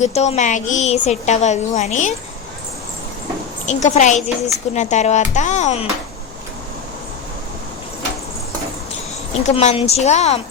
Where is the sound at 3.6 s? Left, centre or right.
Left.